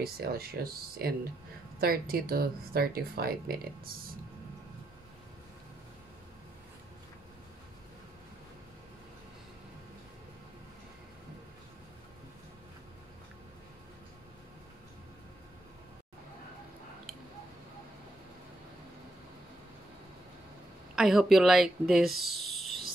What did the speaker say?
Celsius in 30 to 35 minutes. I hope you like this.